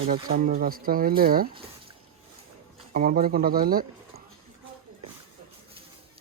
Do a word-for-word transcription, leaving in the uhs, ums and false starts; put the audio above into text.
এটা চামড়ার রাস্তা হইলে আমার বাড়ি কোনটা তাইলে?